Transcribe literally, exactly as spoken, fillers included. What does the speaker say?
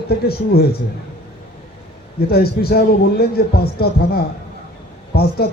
থেকে শুরু হয়েছে, যেটা এসপি সাহেবও বললেন যে পাঁচটা থানা, পাঁচটা।